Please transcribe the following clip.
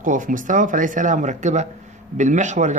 قوة في مستوى فليس لها مركبة بالمحور.